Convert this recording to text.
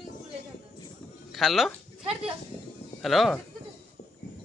ଖାଲ। ହ୍ୟାଲୋ।